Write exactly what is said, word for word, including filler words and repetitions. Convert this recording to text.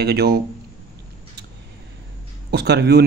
जो उसका रिव्यू।